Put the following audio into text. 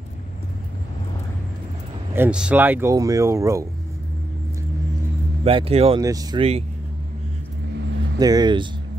And Sligo Mill Road. Back here on this street, there is